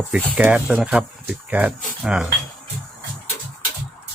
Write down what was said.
ปิดแก๊สแล้วนะครับ ปิดแก๊ส